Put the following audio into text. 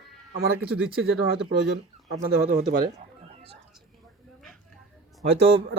আমরা কিছু দিচ্ছি যেটা হয়তো প্রয়োজন আপনাদের হয়তো হতে পারে, হয়তো।